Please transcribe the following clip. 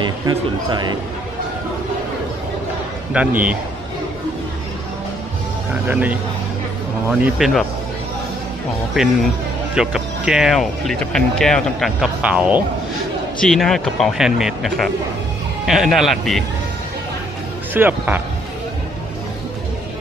น่าสนใจ ด้านนี้ ด้านนี้ อ๋อ นี่เป็นแบบ อ๋อ เป็นเกี่ยวกับแก้ว ผลิตภัณฑ์แก้วต่างๆ กระเป๋า จีน่ากระเป๋า handmade นะครับ น่ารักดี เสื้อปัก